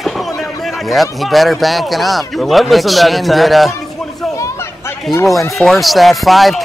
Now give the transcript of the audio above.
Yep, he better back it up. Relentless in that attack. He will enforce that 5.